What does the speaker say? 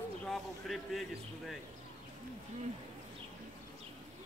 Double three piggies today.